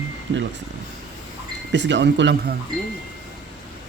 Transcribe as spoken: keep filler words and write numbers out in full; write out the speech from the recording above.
Relax lang. Pisgaon ko lang ha. Mm.